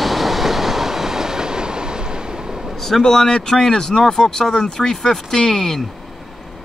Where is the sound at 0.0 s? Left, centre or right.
Centre; by 2.7 s right.